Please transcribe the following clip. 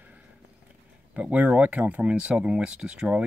But where I come from in southern West Australia,